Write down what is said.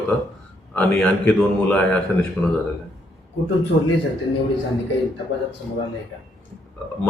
होता आणि आणखी दोन मुलं आहे असं निष्पन्न झालेलं आहे. कुठून चोरली सर त्यांनी एवढी चांदी, काही तपासात समोर आलंय का?